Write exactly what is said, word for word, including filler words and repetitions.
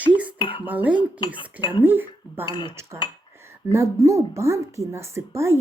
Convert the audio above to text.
Чистих маленьких скляних баночках. На дно банки насипаємо.